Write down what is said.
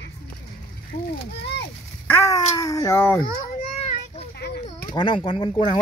À rồi. Còn không? Còn con cua nào?